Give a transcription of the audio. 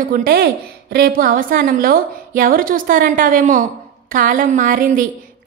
అనుకుంటే రేపు అవసానంలో ఎవరు చూస్తారంటావేమో. కాలం మారింది.